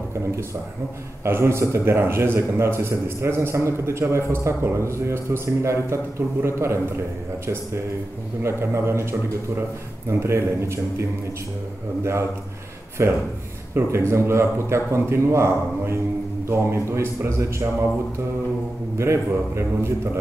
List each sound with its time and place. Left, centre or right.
1.2 s a man's voice: right
8.4 s a man's voice: right
10.0 s a man's voice: right
12.0 s a man's voice: right
18.9 s a man's voice: right